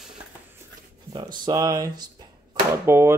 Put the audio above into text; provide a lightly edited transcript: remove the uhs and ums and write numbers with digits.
Put that aside, cardboard.